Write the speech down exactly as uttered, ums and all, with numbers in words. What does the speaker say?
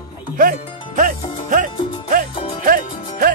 Hey, hey, hey, hey, hey, hey.